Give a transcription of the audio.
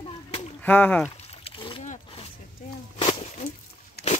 हाँ हाँ।